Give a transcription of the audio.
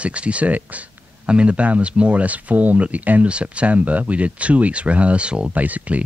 '66. I mean, the band was more or less formed at the end of September. We did 2 weeks rehearsal, basically.